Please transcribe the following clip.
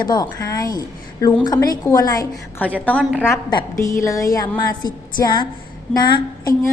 จะบอกให้ ลุงเขาไม่ได้กลัวอะไร เขาจะต้อนรับแบบดีเลยอะมาสิจ๊ะนะไอ้เง